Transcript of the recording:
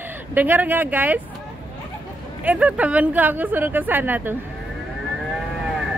Dengar nggak guys? Itu temenku aku suruh ke sana tuh.